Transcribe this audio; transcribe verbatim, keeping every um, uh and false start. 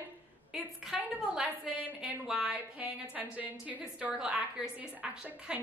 It's kind of a lesson in why paying attention to historical accuracy is actually kind